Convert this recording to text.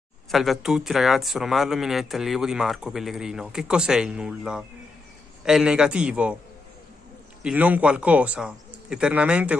Salve a tutti ragazzi, sono Marlo Minetti, allievo di Marco Pellegrino. Che cos'è il nulla? È il negativo, il non qualcosa, eternamente.